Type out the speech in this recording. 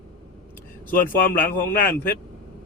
ส่วนฟอร์มหลังของน่านเพชร